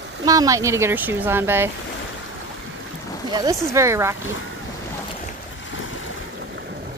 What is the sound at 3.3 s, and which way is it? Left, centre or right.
Speech, centre.